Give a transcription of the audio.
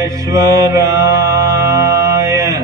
Visvesvaraya.